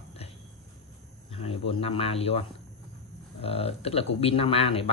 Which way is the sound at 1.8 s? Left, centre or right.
Centre.